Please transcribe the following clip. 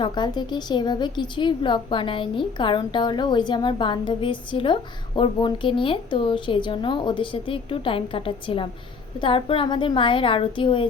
সকাল থেকে সেভাবে কিছুই ব্লগ বানাইনি, কারণটা হলো ওই যে আমার বান্ধবী এসেছিলো ওর বোনকে নিয়ে, তো সেই জন্য ওদের সাথে একটু টাইম কাটাচ্ছিলাম। তো তারপর আমাদের মায়ের আরতি হয়ে।